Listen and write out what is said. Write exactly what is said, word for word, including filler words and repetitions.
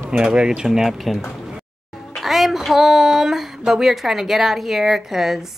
Yeah, we gotta get you a napkin. I'm home, but we are trying to get out of here because